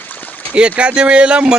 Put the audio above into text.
एखाद्या वेळेला.